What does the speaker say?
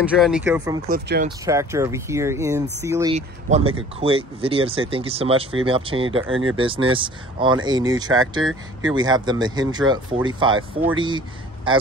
Nico from Cliff Jones Tractor over here in Sealy. Want to make a quick video to say thank you so much for giving me the opportunity to earn your business on a new tractor. Here we have the Mahindra 4540. As